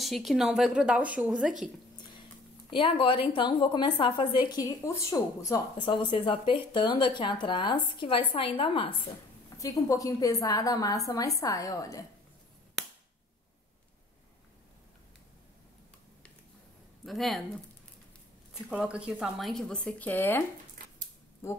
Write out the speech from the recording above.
Que não vai grudar os churros aqui. E agora, então, vou começar a fazer aqui os churros, ó. É só vocês apertando aqui atrás que vai saindo a massa. Fica um pouquinho pesada a massa, mas sai, olha. Tá vendo? Você coloca aqui o tamanho que você quer. Vou